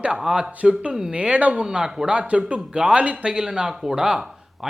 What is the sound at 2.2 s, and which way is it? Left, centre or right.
A woman's voice, right.